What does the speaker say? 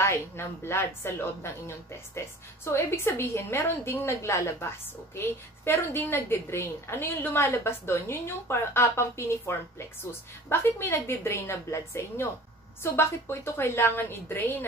Ng blood sa loob ng inyong testes. So, ibig sabihin, meron ding naglalabas, okay? Meron ding nagde-drain. Ano yung lumalabas doon? Yun yung pampiniform plexus. Bakit may nagde-drain na blood sa inyo? So, bakit po ito kailangan i-drain?